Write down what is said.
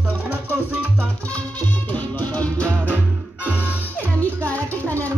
Una cosita, te la cambiaré. Era mi cara que tan hermosa.